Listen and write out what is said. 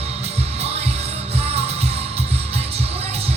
В моїх руках я лечу, лечу.